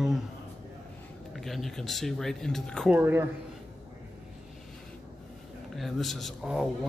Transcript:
Again, you can see right into the corridor. And this is all